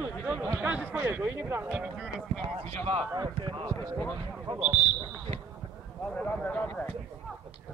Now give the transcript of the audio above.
Każdy swojego i nie gramy. Dobre, dobre, dobre.